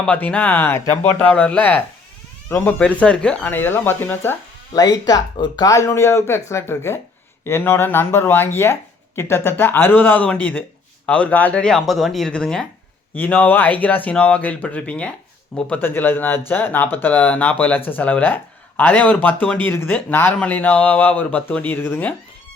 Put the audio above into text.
பார்த்தீங்கன்னா டெம்போ ட்ராவலரில் ரொம்ப பெருசாக இருக்குது. ஆனால் இதெல்லாம் பார்த்தீங்கன்னா லைட்டாக ஒரு கால் நுனி அளவுக்கு எக்ஸலேட்டர் இருக்குது. என்னோடய நண்பர் வாங்கிய கிட்டத்தட்ட 60வது வண்டி இது. அவருக்கு ஆல்ரெடி 50 வண்டி இருக்குதுங்க. இனோவா, ஹைகிராஸ் இனோவா கேள்விப்பட்டிருப்பீங்க. 35 லட்சம், 40 லட்சம் செலவில். அதே ஒரு 10 வண்டி இருக்குது. நார்மல் இனோவாவாக ஒரு 10 வண்டி இருக்குதுங்க.